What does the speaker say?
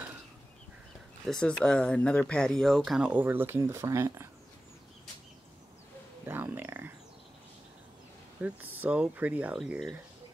This is another patio kind of overlooking the front down there. It's so pretty out here.